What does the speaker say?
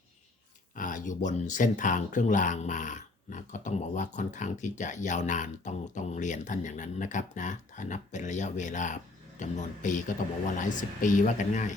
อยู่บนเส้นทางเครื่องรางมานะก็ต้องบอกว่าค่อนข้างที่จะยาวนานต้องเรียนท่านอย่างนั้นนะครับนะถ้านับเป็นระยะเวลาจำนวนปีก็ต้องบอกว่าหลายสิบปีว่ากันง่าย